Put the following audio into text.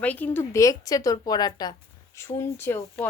সবাই কিন্তু দেখছে তোর পড়াটা, শুনছেও, পড়।